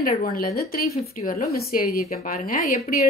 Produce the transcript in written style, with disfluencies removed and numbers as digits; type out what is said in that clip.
301லேருந்து 350 வரலும் மிஸ் எழுதியிருக்கேன் பாருங்க. எப்படி.